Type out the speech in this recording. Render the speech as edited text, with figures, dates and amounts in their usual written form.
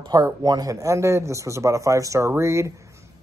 Part 1 had ended. This was about a 5-star read.